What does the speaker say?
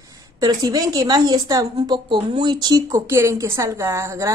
Pero si ven que imagen está un poco muy chico, quieren que salga grande.